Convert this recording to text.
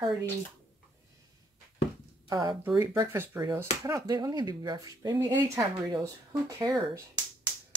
Hearty breakfast burritos. They don't need to be breakfast. Maybe anytime burritos. Who cares?